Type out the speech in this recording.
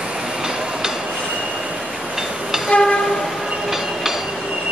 (no speech)